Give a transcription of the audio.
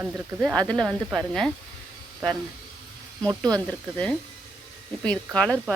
வந்திருக்குது. அதில் வந்து பாருங்கள் பாருங்கள் மொட்டு வந்திருக்குது. இப்போ இது கலர்.